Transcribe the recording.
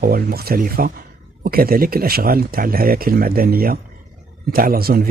المختلفة، وكذلك الأشغال نتاع الهياكل المعدنية نتاع la zone.